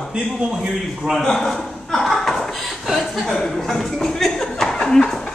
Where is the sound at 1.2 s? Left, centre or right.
Centre.